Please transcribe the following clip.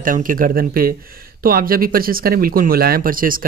है उनके गर्दन पे। तो आप जब भी परचेस करें बिल्कुल मुलायम परचेस करें।